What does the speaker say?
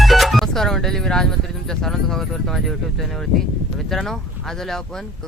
नमस्कार मंडळी, मी राज म्हात्रे तुमच्या सर्वांचं स्वागत करतो माझ्या यूट्यूब चॅनलवरती. मित्रांनो, आज आलो आपण.